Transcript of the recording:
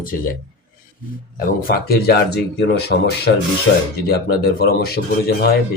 যায়। এবং ফাঁকির যার যে কোনো সমস্যার বিষয় যদি আপনাদের পরামর্শ প্রয়োজন হয়,